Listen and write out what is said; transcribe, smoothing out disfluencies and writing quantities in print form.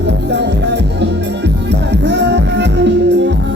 เจ้าได้